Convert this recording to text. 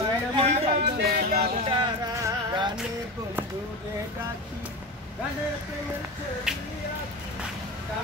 গানে বন্ধু রে ডাকি, গানে প্রেমের ছবি আঁকি।